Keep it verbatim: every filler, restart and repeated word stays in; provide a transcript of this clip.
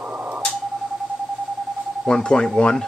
one point one.